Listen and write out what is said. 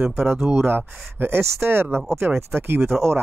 Temperatura esterna, ovviamente tachimetro